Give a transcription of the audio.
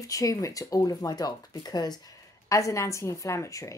Turmeric to all of my dogs because as an anti-inflammatory.